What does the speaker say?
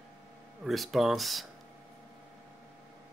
Response.